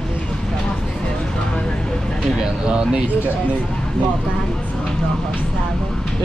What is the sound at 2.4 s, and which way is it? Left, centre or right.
Speech, right.